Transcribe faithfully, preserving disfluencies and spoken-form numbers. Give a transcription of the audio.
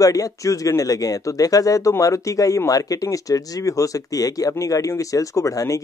गाड़ियां चूज करने लगे हैं। तो देखा जाए तो मारुति का ये मार्केटिंग स्ट्रेटजी भी हो सकती है कि अपनी गाड़ियों की सेल्स को बढ़ाने के।